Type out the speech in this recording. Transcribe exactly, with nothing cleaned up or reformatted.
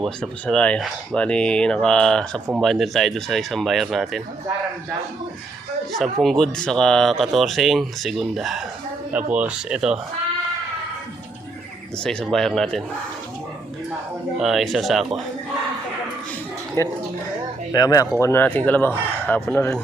Basta tapos na tayo. Bali, naka sampung bundle tayo doon sa isang buyer natin. Sampung good, saka fourteen segunda. Tapos, ito. Doon sa isang buyer natin. Ah, isang sako. Yan. Maya maya, kukunin natin kalabaw. Hapon na rin.